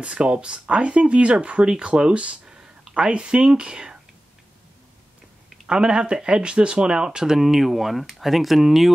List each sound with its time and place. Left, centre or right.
0.0 s speech: right
2.1 s speech: right
2.4 s a sound: right
5.7 s speech: centre
7.3 s speech: centre